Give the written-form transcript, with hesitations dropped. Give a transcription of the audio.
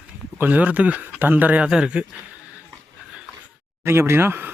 கொஞ்சம் தூரத்துக்கு தண்டரையாக தான் இருக்குது. பார்த்திங்க அப்படின்னா.